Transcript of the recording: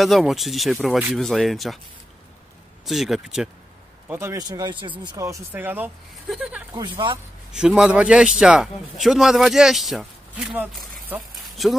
Wiadomo, czy dzisiaj prowadzimy zajęcia. Co się gapicie? Potem jeszcze ściągaliście z łóżka o 6 rano? Kuźwa? 7:20! 7:20! Siódma... Co?